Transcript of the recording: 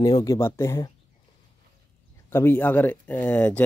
योग्य बातें हैं। कभी अगर।